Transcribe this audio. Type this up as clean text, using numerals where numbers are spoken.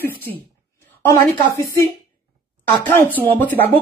50. Ọmọ ní ká fi sí account wọn, mo ti gbàgbọ́.